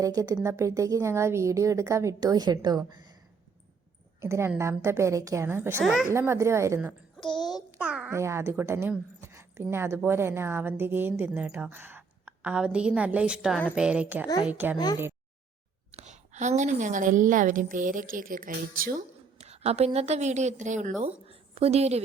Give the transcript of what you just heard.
പേരയ്ക്ക തിന്നപ്പോഴത്തേക്ക് ഞങ്ങൾ വീഡിയോ എടുക്കാൻ വിട്ടുപോയി കേട്ടോ. ഇത് രണ്ടാമത്തെ പേരയ്ക്കയാണ്, പക്ഷെ നല്ല മധുരമായിരുന്നു. ആദിക്കുട്ടനും പിന്നെ അതുപോലെ തന്നെ ആവന്തികയും തിന്നു കേട്ടോ. ആവന്തിക്ക് നല്ല ഇഷ്ടമാണ് പേരയ്ക്ക കഴിക്കാൻ വേണ്ടി. അങ്ങനെ ഞങ്ങളെല്ലാവരും പേരയ്ക്കയൊക്കെ കഴിച്ചു. അപ്പോൾ ഇന്നത്തെ വീഡിയോ ഇത്രയേ ഉള്ളൂ. പുതിയൊരു